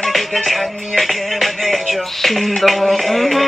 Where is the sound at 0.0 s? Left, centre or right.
Centre.